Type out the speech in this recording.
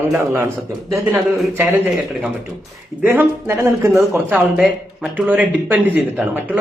എന്നുള്ളതാണ് സത്യം. ഇദ്ദേഹത്തിന് അത് ഒരു ചാലഞ്ചായി ഏറ്റെടുക്കാൻ പറ്റും. ഇദ്ദേഹം നിലനിൽക്കുന്നത് കുറച്ചാളുടെ മറ്റുള്ളവരെ ഡിപ്പെൻഡ് ചെയ്തിട്ടാണ്. മറ്റുള്ളവരുടെ.